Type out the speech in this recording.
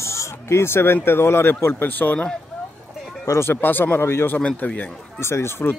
15, 20 dólares por persona, pero se pasa maravillosamente bien y se disfruta.